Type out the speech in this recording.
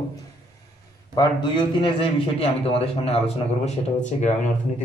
Part 2 ও 3-এর যে বিষয়টি আমি তোমাদের সামনে আলোচনা করব সেটা হচ্ছে গ্রামীণ অর্থনীতি।